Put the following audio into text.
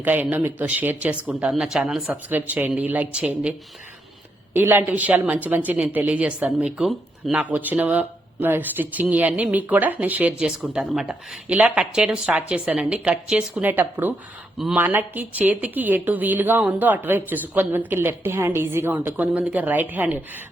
ఇంకా ఎన్నో మీతో షేర్ చేసుకుంటాను. నా ఛానల్ సబ్స్క్రైబ్ చేయండి, లైక్ చేయండి. ఇలాంటి విషయాలు మంచి మంచి నేను తెలియజేస్తాను మీకు. నాకు వచ్చిన స్టిచ్చింగ్ అన్ని మీకు కూడా నేను షేర్ చేసుకుంటాను అనమాట. ఇలా కట్ చేయడం స్టార్ట్ చేశానండి. కట్ చేసుకునేటప్పుడు మనకి చేతికి ఎటు వీలుగా ఉందో అటువైపు చూసి, కొంతమందికి లెఫ్ట్ హ్యాండ్ ఈజీగా ఉంటుంది, కొంతమందికి రైట్ హ్యాండ్.